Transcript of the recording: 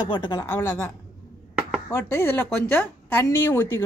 போட்டுக்கலாம், அவ்வளோதான். போட்டு இதில் கொஞ்சம் தண்ணியும் ஊற்றிக்கணும்.